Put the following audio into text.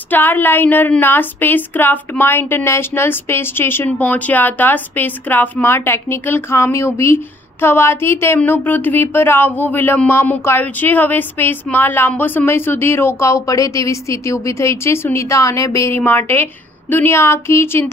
સ્ટારલાઇનરના સ્પેસક્રાફ્ટમાં international space station પહોંચ્યા હતા. સ્પેસક્રાફ્ટમાં technical ખામી ઊભી થવાથી તેમનું પૃથ્વી પર આવવું વિલંબમાં મુકાયું છે. હવે સ્પેસમાં લાંબો સમય સુધી રોકાવું પડે તેવી સ્થિતિ ઊભી થઈ છે. સુનીતા અને બેરી માટે દુનિયા આખી ચિંતા.